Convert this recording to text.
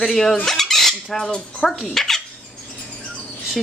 Videos entitled Corky. She